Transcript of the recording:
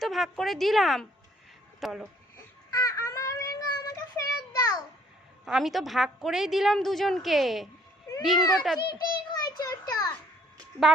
তো ভাগ করে দিলাম। চলো। আমার বিঙ্গো আমাকে ফেরত দাও। আমি তো ভাগ করেই দিলাম দুজনকে বিঙ্গোটা। চিটিং হয়েছে ওটা।